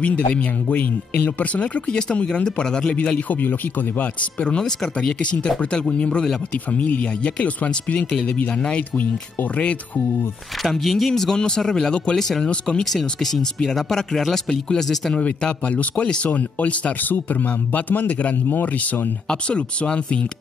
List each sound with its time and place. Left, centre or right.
0.0 s speech: left
2.9 s speech: left
8.1 s speech: centre
10.6 s speech: centre
12.4 s speech: left
13.0 s speech: centre
15.1 s speech: left
17.1 s speech: left
19.2 s speech: left